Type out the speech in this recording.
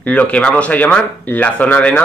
Lo que vamos a llamar la zona de nada.